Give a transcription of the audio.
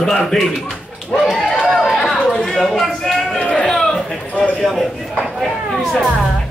About a baby.